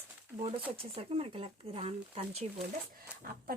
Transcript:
Borders వచ్చేసరికి మనకి ఇలా grand Kanchi borders, upper.